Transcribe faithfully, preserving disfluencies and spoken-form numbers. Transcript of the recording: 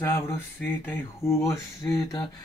Sabrosita y jugosita.